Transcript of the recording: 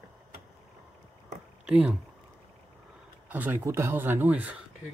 Damn. I was like, what the hell is that noise? Okay.